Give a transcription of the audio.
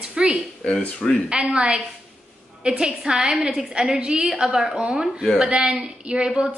It's free. And it's free. And like, it takes time and it takes energy of our own, but then you're able